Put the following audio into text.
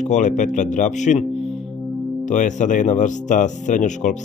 Škole Petra Drapšin. To je sada jedna vrsta srednjoškolske.